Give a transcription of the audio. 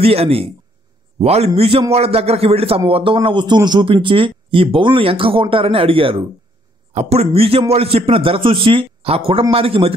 అని. వాళ్ళు మ్యూజియం వాళ్ళ దగ్గరకు వెళ్లి తమ వద్ద ఉన్న వస్తువును చూపించి ఈ బౌల్ను ఎంత కొంటారని అడిగారు. అప్పుడు మ్యూజియం వాళ్ళు చెప్పిన ధర చూసి ఆ కుటుంబానికి మతి